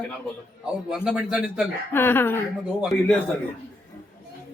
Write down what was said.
ಅವ್ರದ್ದು ಒಂದ ಮಣಿತನ ಇತ್ತಲ್ಲಿ, ನಿಮ್ಮದು ಇಲ್ಲೇ ಇರ್ತಾರೆ.